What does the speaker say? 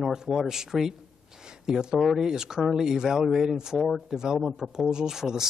North Water Street. The authority is currently evaluating 4 development proposals for the